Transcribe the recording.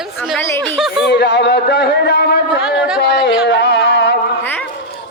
আমরা লেডিস। রাম জয় রাম জয় জয় রাম। হ্যাঁ।